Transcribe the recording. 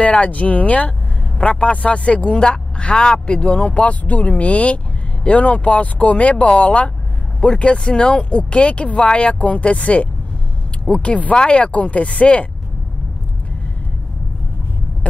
Aceleradinha para passar a segunda rápido. Eu não posso dormir, eu não posso comer bola, porque senão o que que vai acontecer? O que vai acontecer é